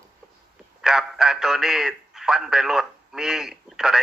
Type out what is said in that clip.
ครับ ตัวนี้ฟันไปโลด มีเท่าใด